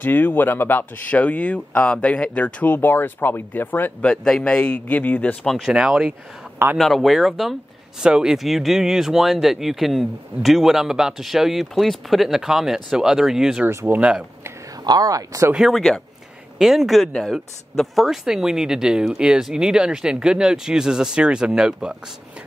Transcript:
Do what I'm about to show you. Their toolbar is probably different, but they may give you this functionality. I'm not aware of them. So if you do use one that you can do what I'm about to show you, please put it in the comments so other users will know. All right, so here we go. In GoodNotes, the first thing we need to do is you need to understand GoodNotes uses a series of notebooks.